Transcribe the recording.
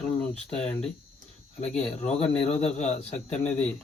ఉంచుతాయండి. అలాగే రోగ నిరోధక శక్తి అనేది.